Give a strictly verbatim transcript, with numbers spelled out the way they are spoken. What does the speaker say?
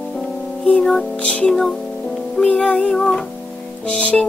命の未来を信。